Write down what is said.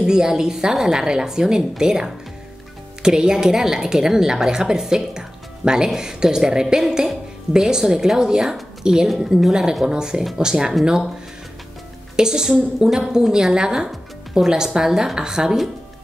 Idealizada la relación entera. Creía que eran la pareja perfecta, ¿vale? Entonces, de repente, ve eso de Claudia y él no la reconoce. O sea, no. Eso es una puñalada por la espalda a Javi.